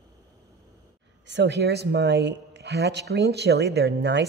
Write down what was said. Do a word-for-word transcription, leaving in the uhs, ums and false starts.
So here's my Hatch green chili. They're nice.